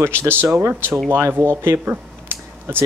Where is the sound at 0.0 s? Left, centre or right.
Right.